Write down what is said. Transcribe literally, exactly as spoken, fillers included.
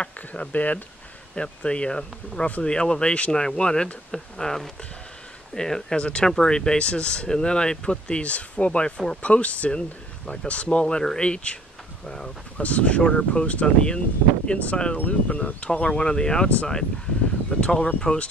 A bed at the uh, roughly the elevation I wanted um, as a temporary basis, and then I put these four by four posts in, like a small letter H, uh, a shorter post on the in, inside of the loop and a taller one on the outside. The taller post